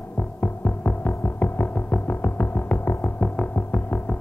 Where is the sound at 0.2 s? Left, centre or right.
Left.